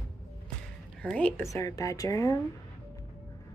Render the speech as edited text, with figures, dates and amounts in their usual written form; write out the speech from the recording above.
All right, this is our bedroom.